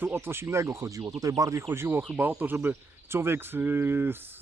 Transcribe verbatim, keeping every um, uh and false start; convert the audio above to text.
Tu o coś innego chodziło. Tutaj bardziej chodziło chyba o to, żeby człowiek y,